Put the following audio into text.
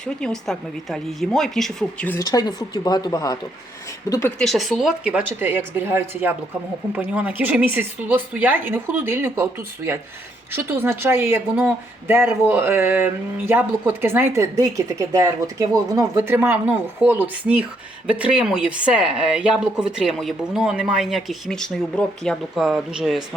Сьогодні ось так ми в Італії їмо і пізніше фруктів. Звичайно, фруктів багато-багато. Буду пекти ще солодкі, бачите, як зберігаються яблука мого компаньйона, які вже місяць тут стоять і не в холодильнику, а тут стоять. Що то означає, як воно дерево, яблуко таке, знаєте, дике таке дерево, таке воно витримає, воно холод, сніг витримує, все, яблуко витримує, бо воно не має ніякої хімічної обробки, яблука дуже смачне.